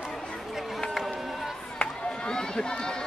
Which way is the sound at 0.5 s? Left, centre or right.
Centre.